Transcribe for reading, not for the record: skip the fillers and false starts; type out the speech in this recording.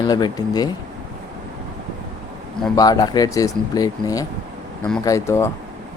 పెట్టింది. బాగా డెకరేట్ చేసింది ప్లేట్ని నిమ్మకాయతో.